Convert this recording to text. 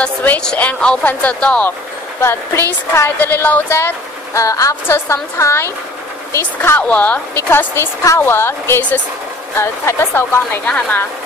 The switch and open the door. But please kindly note that after some time, this cover, because this cover is 係不鏽鋼嚟㗎係嘛？